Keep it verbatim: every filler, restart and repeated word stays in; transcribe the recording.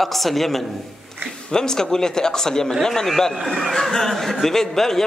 Aqsa Yemen. Vem ska gå och leta i Aqsa Yemen? Yemen är berg. Du vet berg.